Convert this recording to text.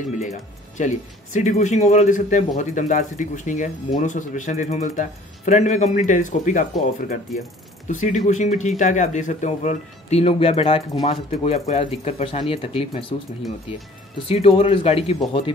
मिलेगा। चलिए, seat cushioning overall देख सकते हैं, बहुत ही दमदार सीट कुशनिंग है, मोनो सस्पेंशन देखने को मिलता है। फ्रंट में कंपनी टेलीस्कोपिक आपको ऑफर करती है। तो सीट कुशनिंग भी ठीक ठाक है, आप देख सकते हैं। ओवरऑल तीन लोग भी आप बैठा के घुमा सकते हैं, कोई आपको यार दिक्कत परेशानी या तकलीफ महसूस नहीं होती है। तो सीट ओवरऑल इस गाड़ी की बहुत ही